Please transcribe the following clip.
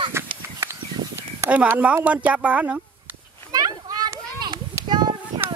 ហើយប៉ុន្មានម៉ោងបានចាប់បានហ៎?